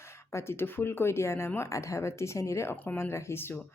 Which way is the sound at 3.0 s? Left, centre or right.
Left.